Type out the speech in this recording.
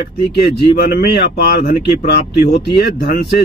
व्यक्ति के जीवन में अपार धन की प्राप्ति होती है, धन से